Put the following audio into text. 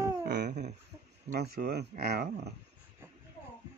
Ừ, mang xuống áo.